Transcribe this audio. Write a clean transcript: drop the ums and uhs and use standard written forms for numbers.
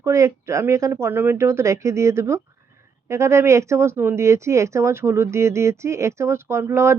করে একটু আমি এখানে 15 মিনিটের মতো রেখে দিয়ে দেবো। এখানে আমি 1 চামচ নুন দিয়েছি, 1 চামচ হলুদ দিয়ে দিয়েছি, 1 চামচ কর্নফ্লাওয়ার।